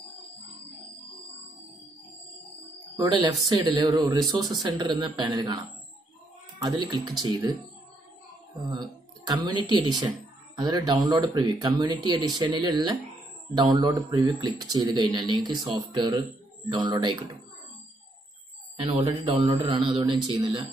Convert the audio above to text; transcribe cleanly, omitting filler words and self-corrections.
ഇവിടെ ലെഫ്റ്റ് സൈഡിൽ ഒരു റിസോഴ്സ് സെന്റർ എന്ന പാനൽ കാണാം. അതിൽ ക്ലിക്ക് ചെയ്ത് കമ്മ്യൂണിറ്റി എഡിഷൻ, അതായത് download preview, community എഡിഷനിലുള്ള download preview click ചെയ്ത് കഴിഞ്ഞാൽ നിങ്ങൾക്ക് സോഫ്റ്റ്വെയർ ഡൗൺലോഡായി കിട്ടും. ഞാൻ ഓൾറെഡി ഡൗൺലോഡഡ് ആണ്, അതുകൊണ്ട് ഞാൻ ചെയ്യുന്നില്ല.